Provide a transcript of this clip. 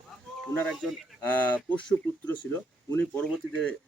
ওনার একজন পোষ্য পুত্র ছিল, উনি পরবর্তীতে।